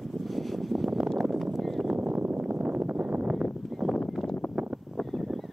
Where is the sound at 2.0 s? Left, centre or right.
Right.